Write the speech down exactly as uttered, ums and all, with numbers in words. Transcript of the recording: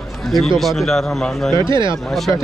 एक दो बातें। बैठे रहे आप, आप बैठे।